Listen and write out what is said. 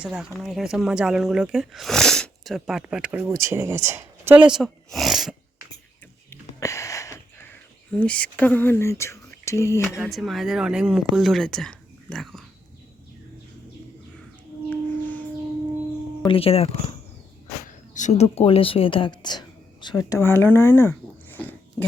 দেখানো এখানে সব মা জ্বালনগুলোকে সব পাট পাট করে গুছিয়ে রেখেছে। চলে এসো। মুস্কান ছুটি আছে, মায়েদের অনেক মুকুল ধরেছে দেখো। কলিকে দেখো শুধু কোলে শুয়ে থাকছে, শরীরটা ভালো নয় না।